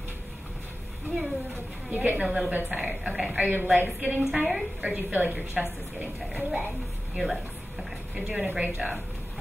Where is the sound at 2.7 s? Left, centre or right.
Right.